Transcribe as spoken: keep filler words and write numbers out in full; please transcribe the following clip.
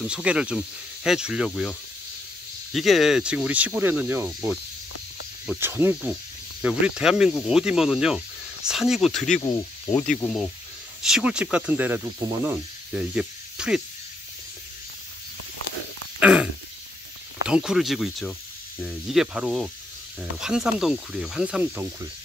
좀 소개를 좀 해 주려고요. 이게 지금 우리 시골에는요, 뭐, 뭐 전국, 우리 대한민국 어디면은요, 산이고 들이고 어디고 뭐 시골집 같은 데라도 보면은, 예, 이게 풀이 덩쿨을 지고 있죠. 예, 이게 바로, 예, 환삼 덩쿨이에요. 환삼 덩쿨.